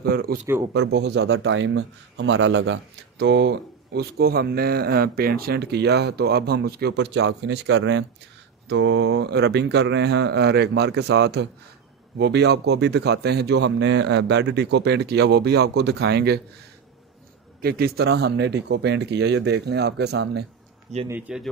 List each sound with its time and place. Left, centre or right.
0.0 s speech: right
17.6 s speech: right
21.1 s speech: centre